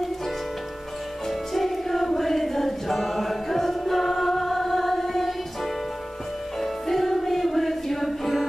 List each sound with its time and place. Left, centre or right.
1.5 s music: centre
6.6 s music: centre